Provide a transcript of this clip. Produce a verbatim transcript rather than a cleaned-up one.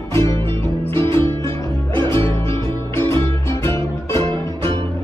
(no speech)